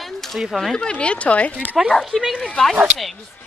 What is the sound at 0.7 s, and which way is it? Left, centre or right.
Speech, centre.